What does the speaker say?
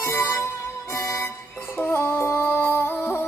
ขอ